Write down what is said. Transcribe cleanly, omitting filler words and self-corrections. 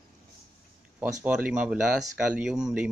Fosfor 15, kalium